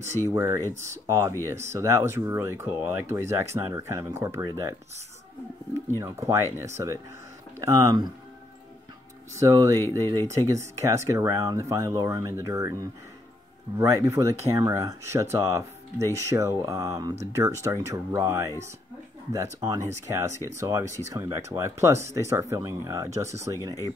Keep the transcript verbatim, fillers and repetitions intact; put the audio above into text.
See where it's obvious. So that was really cool. I like the way Zack Snyder kind of incorporated that, you know, quietness of it. Um, so they, they, they take his casket around and finally lower him in the dirt, and right before the camera shuts off, they show um, the dirt starting to rise that's on his casket. So obviously he's coming back to life. Plus, they start filming uh, Justice League in April.